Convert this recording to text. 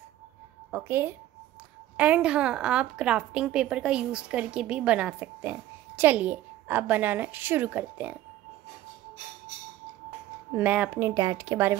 Okay, and हाँ, आप crafting paper का यूज़ करके भी बना सकते हैं। चलिए अब बनाना शुरू करते हैं। मैं अपने डैड के बारे में।